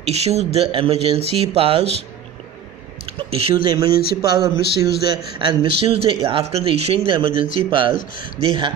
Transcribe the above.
Issued the emergency powers, or misuse the after the issuing the emergency powers, they